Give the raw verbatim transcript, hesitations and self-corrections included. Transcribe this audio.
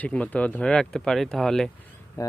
ঠিকমতো ধরে রাখতে পারি তাহলে।